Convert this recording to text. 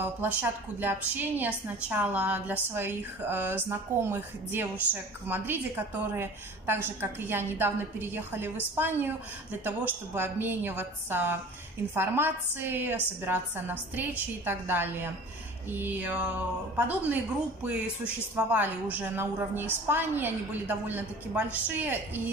площадку для общения сначала для своих знакомых девушек в Мадриде, которые, так же как и я, недавно переехали в Испанию, для того, чтобы обмениваться информацией, собираться на встречи и так далее. И подобные группы существовали уже на уровне Испании, они были довольно-таки большие, и